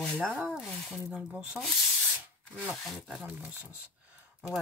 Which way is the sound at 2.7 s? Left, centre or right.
Centre.